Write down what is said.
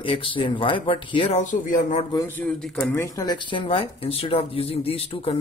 X and Y, but here also we are not going to use the conventional X and Y. Instead of using these two